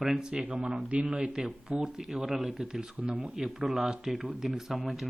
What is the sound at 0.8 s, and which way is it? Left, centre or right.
Speech, right.